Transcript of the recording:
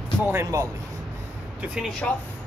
Forehand volley. To finish off,